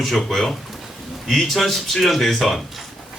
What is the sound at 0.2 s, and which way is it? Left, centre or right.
A man's voice, centre.